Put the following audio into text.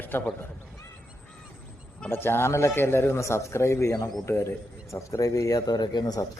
ഇഷ്ടപ്പെട്ടു. നമ്മുടെ ചാനലൊക്കെ എല്ലാവരും ഒന്ന് സബ്സ്ക്രൈബ് ചെയ്യണം കൂട്ടുകാർ. സബ്സ്ക്രൈബ് ചെയ്യാത്തവരൊക്കെ ഒന്ന് സബ്സ്ക്രൈബ്.